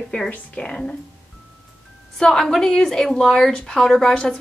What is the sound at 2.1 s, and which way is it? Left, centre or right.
A woman's voice, centre.